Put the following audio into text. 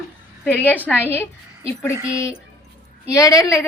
పెరిగేసినాయి. ఇప్పటికి 7 ఏళ్ళు అయితే.